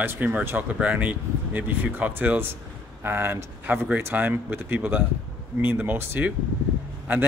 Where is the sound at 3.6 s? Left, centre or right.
Right.